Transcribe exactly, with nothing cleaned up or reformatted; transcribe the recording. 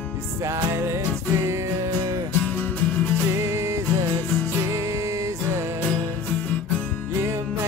You silence fear. Jesus, Jesus, you.